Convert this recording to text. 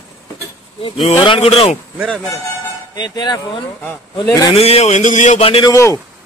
నువ్వు ఎవరు అనుకుంటున్నావు? మీరు ఎందుకు తీయవు బండి నువ్వు?